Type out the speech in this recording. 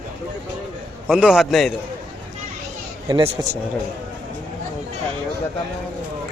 1.15. ఎన్ని వేసుకొచ్చినారు?